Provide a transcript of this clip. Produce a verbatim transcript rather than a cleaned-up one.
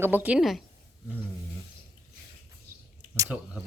ก็บ่กินเลย อืม มันส่งครับ